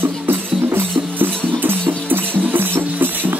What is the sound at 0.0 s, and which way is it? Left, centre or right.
Music, right.